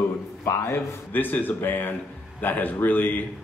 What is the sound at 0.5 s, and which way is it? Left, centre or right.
A man's voice, left.